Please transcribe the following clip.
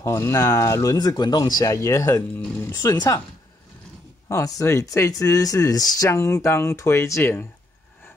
哦，那轮子滚动起来也很顺畅哦，所以这支是相当推荐。